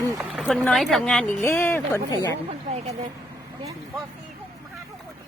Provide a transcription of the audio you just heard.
คนน้อยทำงานอีกแล้วคนขยัน คนไปกันเลย พอ4 ทุ่ม 5 ทุ่มพอดี